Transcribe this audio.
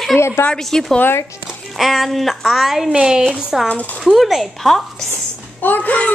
We had barbecue pork, and I made some Kool-Aid Pops.